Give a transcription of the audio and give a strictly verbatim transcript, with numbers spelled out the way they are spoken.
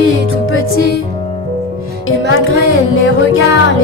Tout petit, et malgré les regards,